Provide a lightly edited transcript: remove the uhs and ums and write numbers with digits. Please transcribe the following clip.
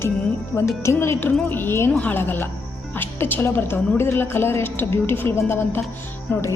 ಒಂದು ತಿಂಗಳಿಟ್ರೂ ಏನೂ ಹಾಳಾಗಲ್ಲ, ಅಷ್ಟು ಚಲೋ ಬರ್ತಾವೆ. ನೋಡಿದ್ರಲ್ಲ ಕಲರ್ ಎಷ್ಟು ಬ್ಯೂಟಿಫುಲ್ ಬಂದವಂತ ನೋಡಿರಿ.